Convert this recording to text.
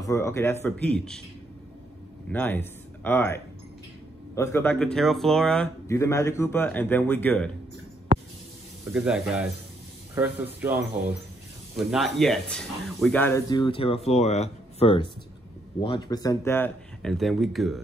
Okay, that's for Peach. Nice. Alright. Let's go back to Terraflora, do the Magic Koopa, and then we good. Look at that, guys. Curse of Stronghold. But not yet. We gotta do Terraflora first. 100% that, and then we good.